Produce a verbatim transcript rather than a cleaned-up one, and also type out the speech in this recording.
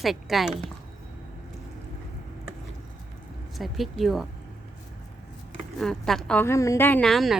ใส่ไก่ ใส่พริกหยวก ตักเอาให้มันได้น้ำหน่อย